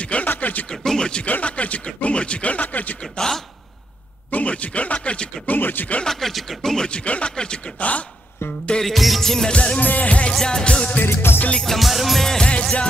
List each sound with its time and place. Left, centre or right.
0.0 s a sound: left
0.7 s speech: centre
1.2 s speech: left
3.0 s speech: centre
4.3 s speech: left
5.5 s speech: left
6.0 s speech: centre
6.7 s speech: centre
8.8 s music: centre
9.5 s speech: left
10.4 s speech: centre
11.1 s music: left
11.6 s music: centre
12.3 s music: centre